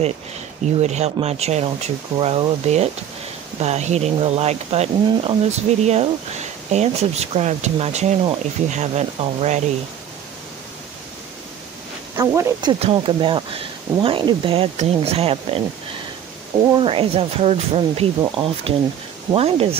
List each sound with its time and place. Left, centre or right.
0.7 s speech: right
12.2 s speech: centre
16.8 s speech: right
19.3 s speech: right